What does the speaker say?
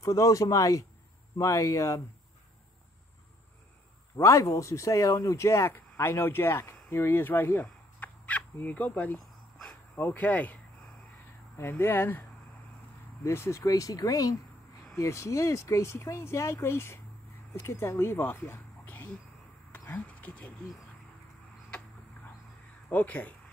For those of my rivals who say I don't know Jack, I know Jack. Here he is right here. Here you go, buddy. Okay. And then, this is Gracie Green. Here she is, Gracie Green. Say hi, Grace. Let's get that leaf off you. Okay? Huh? Let's get that leaf off. Okay.